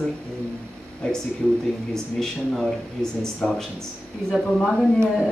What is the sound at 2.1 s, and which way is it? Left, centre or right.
Speech, centre.